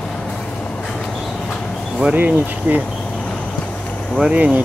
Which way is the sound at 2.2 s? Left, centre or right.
Right.